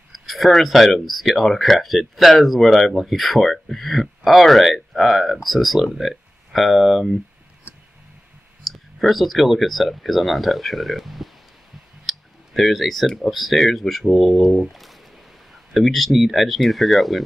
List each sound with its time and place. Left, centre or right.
0.1 s speech: centre
7.7 s music: right
8.6 s speech: centre